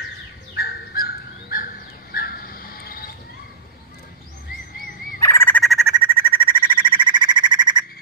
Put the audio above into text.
(no speech)